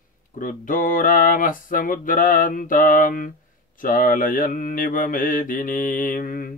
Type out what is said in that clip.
क्रुद्धो रामः समुद्रान्तां चालयन्निव मेदिनीम्।